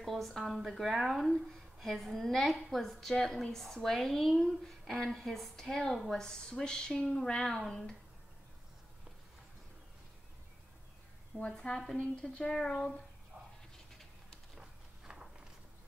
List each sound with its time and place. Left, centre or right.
0.0 s a woman's voice: centre
11.5 s a woman's voice: centre
12.0 s a woman's voice: left
14.5 s a sound: centre